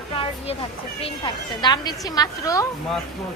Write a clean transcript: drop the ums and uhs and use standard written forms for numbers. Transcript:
আপনার ইয়ে থাকছে, প্রিন্ট থাকছে। দাম দিচ্ছি মাত্র মাত্র।